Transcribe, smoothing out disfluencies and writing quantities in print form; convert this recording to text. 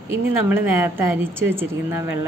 ഇനി നമ്മൾ നേരത്തെ അരിച്ചു വെച്ചിരിക്കുന്ന വെള്ളം.